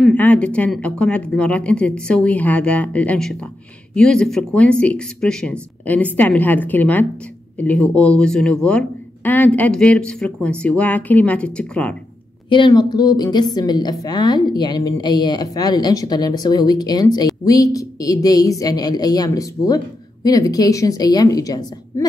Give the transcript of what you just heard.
عادة أو كم عدد المرات أنت تسوي هذا الأنشطة؟ Use frequency expressions، نستعمل هذه الكلمات اللي هو always و never and adverbs frequency وكلمات التكرار. هنا المطلوب نقسم الأفعال، يعني من أي أفعال الأنشطة اللي أنا بسويها weekends أي week days يعني الأيام الأسبوع، وهنا vacations أيام الإجازة.